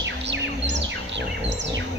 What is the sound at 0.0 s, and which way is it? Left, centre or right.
Bird, right.